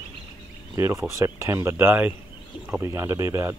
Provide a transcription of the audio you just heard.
Beautiful September day, probably going to be about